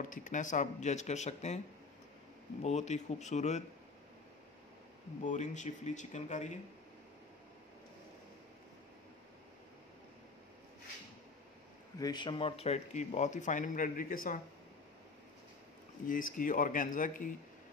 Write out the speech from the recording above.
Thickness आप जज कर सकते हैं। बहुत ही खूबसूरत बोरिंग शिफली चिकनकारी है। रेशम और थ्रेड की बहुत ही फाइन एम्ब्रॉयडरी के साथ। ये इसकी ऑर्गेन्जा की।